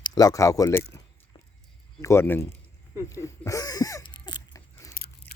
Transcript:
เหล้าขาวขวดเล็ก ขวดหนึ่ง